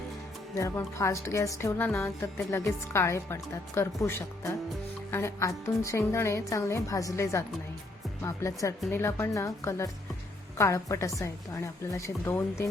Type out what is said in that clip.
जर आपण fast gas ठेवला ना तर ते लगेच काळे पडतात, करपू शकतात आणि आतून शेंगदाणे चांगले भाजले जात नाही. मग आपल्या चटणीला पण ना कलर काळपट असा येतो आणि आपल्याला असे 2-3.